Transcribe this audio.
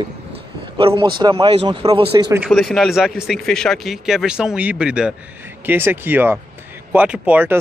Agora eu vou mostrar mais um aqui pra vocês, pra gente poder finalizar, que eles têm que fechar aqui, que é a versão híbrida, que é esse aqui, ó. 4 portas.